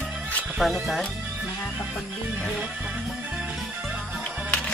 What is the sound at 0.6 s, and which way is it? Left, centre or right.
Speech, centre.